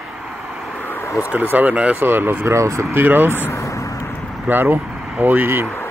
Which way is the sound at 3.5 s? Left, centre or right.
Left.